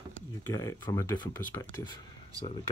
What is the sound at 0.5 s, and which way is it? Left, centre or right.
Speech, centre.